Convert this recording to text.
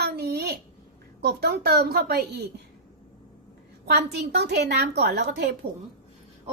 ท่านี้ กบต้องเติมเข้าไปอีก ความจริงต้องเทน้ำก่อนแล้วก็เทผง